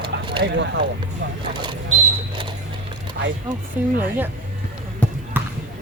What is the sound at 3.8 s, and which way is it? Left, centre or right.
Speech, centre.